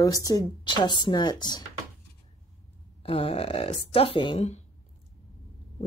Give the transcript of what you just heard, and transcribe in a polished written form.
Roasted chestnut stuffing.